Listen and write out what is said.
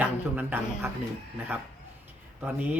ดังช่วงนั้นดังมาพักหนึ่งนะครับ ตอนนี้